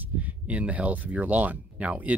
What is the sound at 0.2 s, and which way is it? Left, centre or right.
Speech, right.